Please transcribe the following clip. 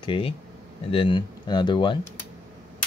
Okay, and then another one.